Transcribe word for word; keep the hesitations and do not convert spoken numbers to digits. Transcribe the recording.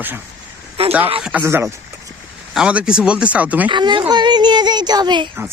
তা- আচ্ছা দাঁড়াও, আমাদের কিছু বলতে চাও তুমি? আমার করে নিয়ে যাইতে হবে। আচ্ছা।